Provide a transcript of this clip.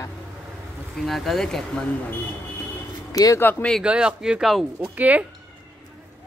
Ngakale kek man. Ke kak me gaya ke kau, okay?